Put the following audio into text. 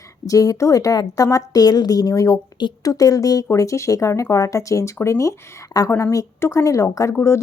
যেহেতু এটা একদম আর তেল দিইনি, ওই একটু তেল দিয়েই করেছি, সেই কারণে কড়াটা চেঞ্জ করে নিয়ে এখন আমি একটুখানি লঙ্কার গুঁড়ো।